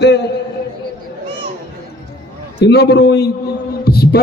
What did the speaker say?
ಇನ್ನೊಬ್ಬರು.